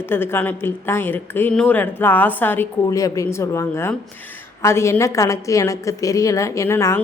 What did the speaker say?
எடுத்ததுக்கான bill தான் இருக்குது. இன்னொரு இடத்துல ஆசாரி கூலி அப்படின்னு சொல்லுவாங்க. அது என்ன கணக்கு எனக்கு தெரியலை. ஏன்னா நாங்கள்.